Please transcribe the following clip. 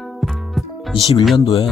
21년도에